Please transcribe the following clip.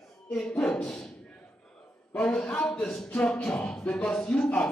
In quotes. But we have the structure because you are.